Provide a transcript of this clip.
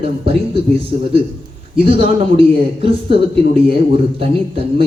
பரிந்து பேசுவது, இதுதான் நம்முடைய கிறிஸ்தவத்தினுடைய ஒரு தனித்தன்மை.